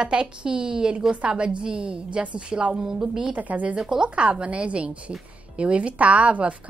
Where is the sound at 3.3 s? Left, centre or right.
Right.